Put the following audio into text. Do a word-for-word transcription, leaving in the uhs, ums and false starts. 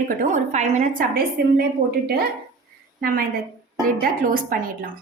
இருக்கட்டும். ஒரு five minutes அப்படியே சிம்லேயே போட்டுட்டு நம்ம இந்த லிட்டை க்ளோஸ் பண்ணிடலாம்.